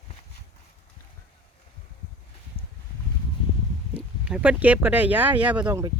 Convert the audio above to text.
ให้เพิ่นเก็บก็ได้ยาย ยายบ่ต้องไป